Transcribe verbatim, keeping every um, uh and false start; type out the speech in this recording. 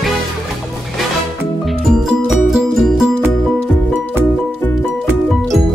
(no speech)